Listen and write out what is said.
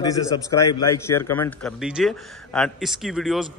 से subscribe, like, share, comment कर दीजिए। एंड इसकी वीडियोस।